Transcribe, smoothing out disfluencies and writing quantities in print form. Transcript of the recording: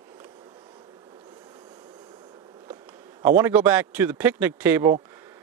I want to go back to the picnic table.